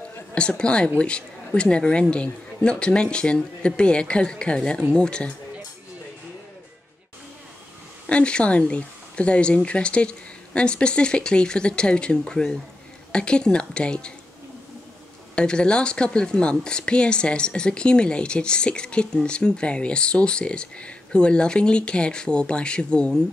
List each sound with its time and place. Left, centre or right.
0.3 s speech: centre
8.1 s speech: centre
15.3 s speech: centre